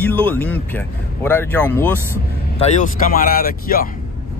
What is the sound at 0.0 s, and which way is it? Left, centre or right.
Speech, centre.